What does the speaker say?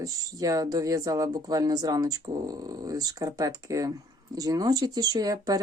Я дов'язала буквально зраночку шкарпетки жіночі, ті, що я